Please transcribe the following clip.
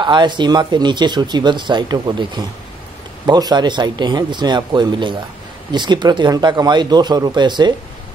आय सीमा के नीचे सूचीबद्ध साइटों को देखें। बहुत सारे साइटें हैं जिसमें आपको ये मिलेगा, जिसकी प्रति घंटा कमाई 200 रुपये से।